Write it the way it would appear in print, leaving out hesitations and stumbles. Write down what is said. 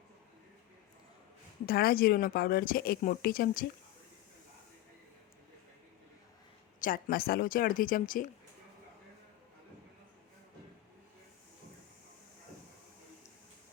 ધાણા જીરુંનો પાવડર છે એક મોટી ચમચી. ચાટ મસાલો છે અડધી ચમચી.